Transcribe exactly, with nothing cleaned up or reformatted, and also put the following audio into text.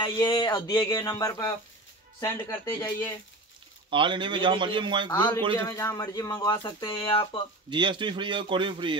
आइए और दिए गए नंबर पर सेंड करते जाइए। ऑल इंडिया में जहाँ मर्जी मंगवाएं, ऑल इंडिया में जहाँ मर्जी मंगवा सकते हैं आप। G S T free है, कोरियर फ्री।